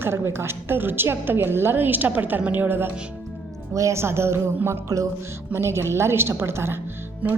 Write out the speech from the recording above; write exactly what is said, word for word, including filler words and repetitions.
ಕರಗಬೇಕು, ಅಷ್ಟು ರುಚಿ ಆಗ್ತವೆ. ಎಲ್ಲರೂ ಇಷ್ಟಪಡ್ತಾರೆ ಮನೆಯೊಳಗೆ, ವಯಸ್ಸಾದವರು, ಮಕ್ಕಳು, ಮನೆಗೆ ಎಲ್ಲರೂ ಇಷ್ಟಪಡ್ತಾರೆ ನೋಡಿ.